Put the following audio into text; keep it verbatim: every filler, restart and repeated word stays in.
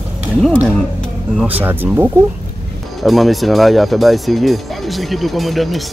Men non, men non sa di m bokou. Sèlman mesye nan lari a fè bagay serye. Pa bezwen enkyete w kòmandan, nou.